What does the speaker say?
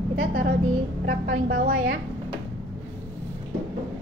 Kita taruh di rak paling bawah ya.